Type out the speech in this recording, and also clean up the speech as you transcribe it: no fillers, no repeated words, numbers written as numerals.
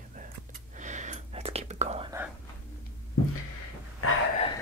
Let's keep it going, huh?